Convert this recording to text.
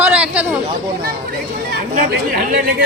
ধরো একটা ধরো।